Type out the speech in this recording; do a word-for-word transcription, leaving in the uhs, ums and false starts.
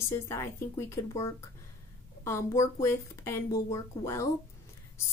That I think we could work um, work with and will work well.